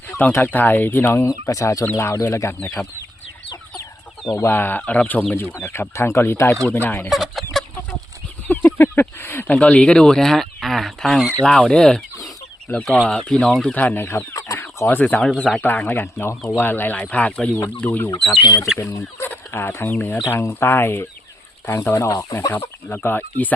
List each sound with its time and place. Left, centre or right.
0.3 s speech: left
1.3 s speech: left
2.6 s speech: centre
4.4 s speech: left
6.7 s speech: left
7.1 s chicken: centre
8.4 s speech: left; by 13.7 s centre
13.7 s speech: left
14.3 s chicken: left
14.8 s speech: left
18.3 s speech: left
19.3 s speech: left
21.8 s speech: left
22.5 s speech: left